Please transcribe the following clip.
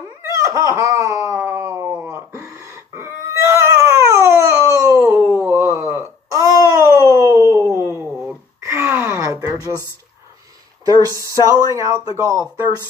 No! No! Oh, God, they're selling out the golf. They're